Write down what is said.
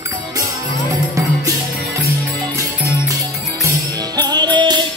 Hare.